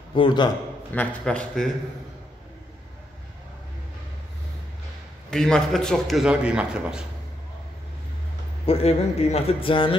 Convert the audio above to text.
Burada mətbəxdir. Qiyməti də çox gözəl qiyməti var. Bu evin qiyməti cəmi.